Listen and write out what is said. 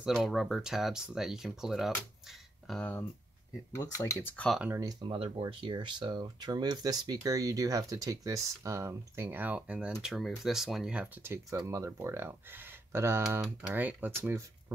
Little rubber tabs so that you can pull it up. It looks like it's caught underneath the motherboard here. So to remove this speaker, you do have to take this thing out, and then to remove this one, you have to take the motherboard out. But all right, let's remove